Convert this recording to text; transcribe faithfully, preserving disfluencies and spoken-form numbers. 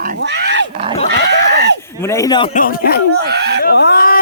มันได้น้องโอเค โอ้ย.